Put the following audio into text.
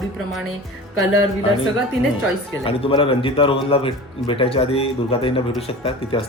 प्रमाणे colour wheeler सगळं तिनेच choice केलं. आणि तुम्हाला रंजिता रोहनला भेटायच्या आधी दुर्गाताईंना भेटू शकता, तिथे.